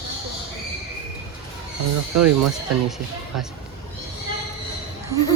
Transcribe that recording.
આમ તો કેવડી મસ્તની છે પાછી.